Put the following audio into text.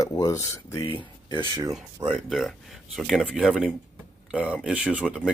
That was the issue right there. So again, if you have any issues with the